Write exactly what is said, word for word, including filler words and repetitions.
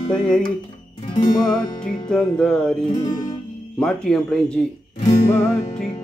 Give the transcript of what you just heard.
கையை மாற்றி தந்தாரே. மாற்றி என் பிளைன் ஜி மாற்றி.